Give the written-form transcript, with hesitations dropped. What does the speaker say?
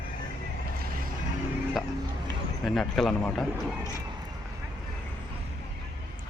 ఇట్లా ఇవన్నీ అటకలు అనమాట.